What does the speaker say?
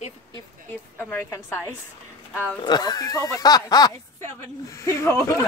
If American size, 12 people, but Thai size 7 people.